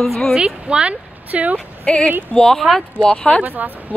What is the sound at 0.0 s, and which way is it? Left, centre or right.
Speech, centre.